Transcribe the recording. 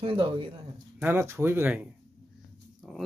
ତୁଇ ଦବ କି ନା? ନା ନା, ଛୁଇଁବି କାହିଁକି?